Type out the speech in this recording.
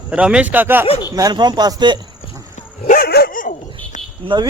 रमेश काका, man from paste. Naveen.